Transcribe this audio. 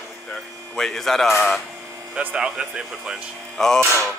There. Wait, is that a... That's the input flange. Oh.